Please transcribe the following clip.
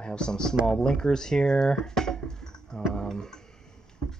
I have some small blinkers here.